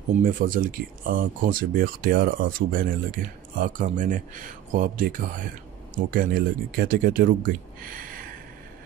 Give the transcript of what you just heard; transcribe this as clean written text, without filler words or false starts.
उम्मे फ़ज़ल की आँखों से बेअख्तियार आंसू बहने लगे। आका, मैंने ख्वाब देखा है, वो कहने लगे। कहते कहते रुक गई।